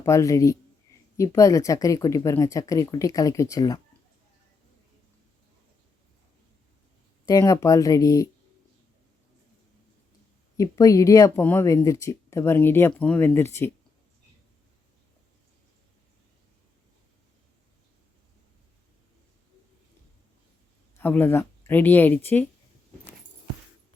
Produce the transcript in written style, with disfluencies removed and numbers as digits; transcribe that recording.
பால் ready. இப்போ அதில் சர்க்கரை கொட்டி பாருங்கள், சர்க்கரை கொட்டி கலக்கி வச்சிடலாம். தேங்காய் பால் ரெடி. இப்போ இடியாப்பமும் வெந்துருச்சு. இதை பாருங்கள், இடியாப்பமும் வெந்துருச்சு. அவ்வளோதான், ரெடி ஆயிடுச்சு.